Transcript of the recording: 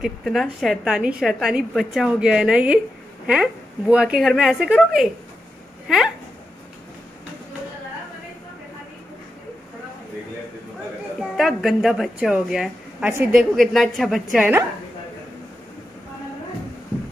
कितना शैतानी शैतानी बच्चा हो गया है ना ये, हैं? बुआ के घर में ऐसे करोगे, हैं? इतना गंदा बच्चा हो गया है। आशीष देखो कितना अच्छा बच्चा है ना।